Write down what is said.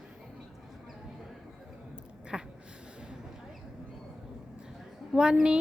ค่ะ วันนี้